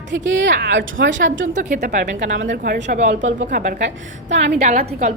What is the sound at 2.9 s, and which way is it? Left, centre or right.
Speech, right.